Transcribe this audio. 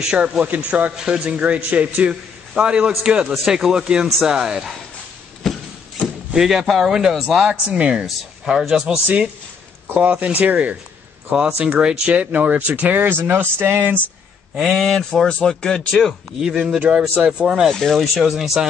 Sharp looking truck, hood's in great shape too. Body looks good. Let's take a look inside. Here you got power windows, locks, and mirrors. Power adjustable seat, cloth interior. Cloth's in great shape, no rips or tears and no stains. And floors look good too. Even the driver's side floor mat barely shows any sign.